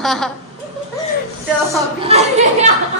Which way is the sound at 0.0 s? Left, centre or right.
Centre.